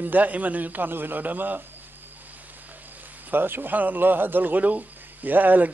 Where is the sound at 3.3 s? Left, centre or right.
Right.